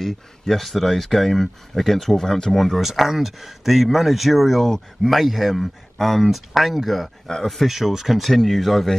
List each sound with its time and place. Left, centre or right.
0.5 s speech: centre
2.8 s speech: centre
7.3 s speech: centre
7.6 s speech: centre
8.2 s speech: centre